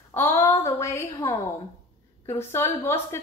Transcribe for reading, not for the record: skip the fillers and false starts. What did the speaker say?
All the way home. Cruzó el bosque.